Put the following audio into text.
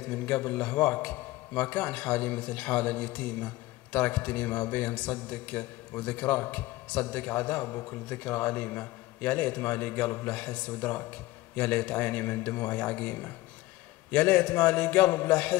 من قبل لهواك، ما كان حالي مثل حال اليتيمة. تركتني ما بين صدك وذكراك، صدك عذاب وكل ذكرى أليمة. يا ليت ما لي قلب له حس ودراك، يا ليت عيني من دموعي عقيمة. يا ليت ما لي قلب له حس.